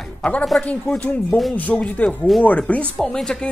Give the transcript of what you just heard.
Agora, para quem curte um bom jogo de terror, principalmente aquele